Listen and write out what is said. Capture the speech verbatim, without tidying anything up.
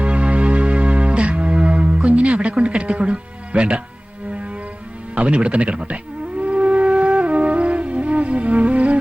ദാ, കുഞ്ഞിനെ അവിടെ കൊണ്ട് കിടത്തിക്കോളൂ. വേണ്ട, അവൻ ഇവിടെ തന്നെ കിടന്നോട്ടെ.